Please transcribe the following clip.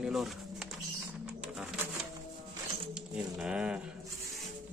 Ini lur. Nah, ini nah.